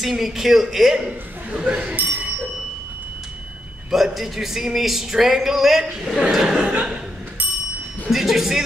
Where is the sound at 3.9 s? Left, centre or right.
Centre.